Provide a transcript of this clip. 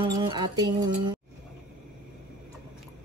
Ang ating.